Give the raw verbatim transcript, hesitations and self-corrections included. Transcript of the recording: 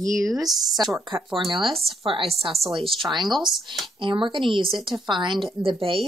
Use shortcut formulas for isosceles triangles, and we're going to use it to find the base.